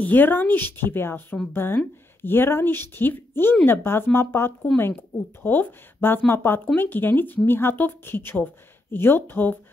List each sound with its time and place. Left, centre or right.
0.0 s speech: left